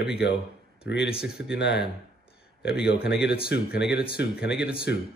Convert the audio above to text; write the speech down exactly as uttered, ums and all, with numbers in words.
There we go. three eighty-six fifty-nine. There we go. Can I get a two? Can I get a two? Can I get a two?